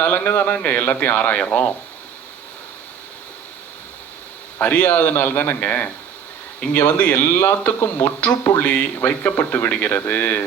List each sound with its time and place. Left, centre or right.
0.0 s a man's voice: left
4.6 s a man's voice: left